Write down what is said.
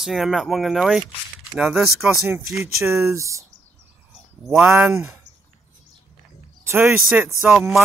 At Mount Maunganui. Now this crossing features 1, 2 sets of